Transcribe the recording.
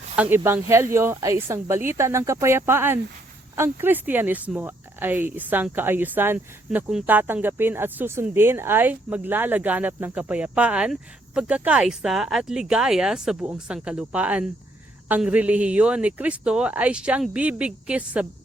Ang Ebanghelyo ay isang balita ng kapayapaan. Ang Kristiyanismo ay isang kaayusan na kung tatanggapin at susundin ay maglalaganap ng kapayapaan, pagkakaisa at ligaya sa buong sangkalupaan. Ang relihiyon ni Kristo ay siyang bibigkis sa